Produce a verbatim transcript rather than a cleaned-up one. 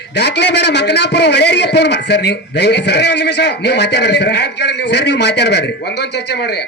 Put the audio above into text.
ದಾಖಲೆ ಬೇಡ, ಮಕನಾಪುರ ಒಡೆಯರಿಗೆ ಫೋನ್ ಮಾಡಿ ಸರ್. ನೀವು ದಯವಿಟ್ಟು ಸರ್. ಒಂದ್ ನಿಮಿಷ. ನೀವು ಮಾತಾಡ್ಬೇಡಿ ಸರ್. ಆಯ್ತ್ ಕೇಳಿ ನೀವು. ಸರ್, ನೀವು ಮಾತಾಡಬೇಡ್ರಿ. ಒಂದೊಂದ್ ಚರ್ಚೆ ಮಾಡ್ರಿ.